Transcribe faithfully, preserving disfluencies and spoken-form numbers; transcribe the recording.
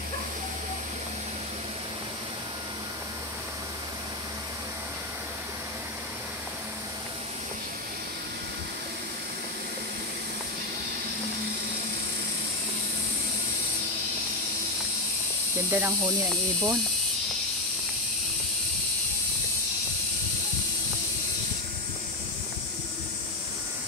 Ganda ng huni ng ibon.